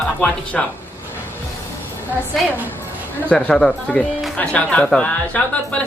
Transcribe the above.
Aquatic Shop. Tapos ayun. Ano Sir, shoutout. Sige. Ah, shoutout. Shoutout. Shoutout pala.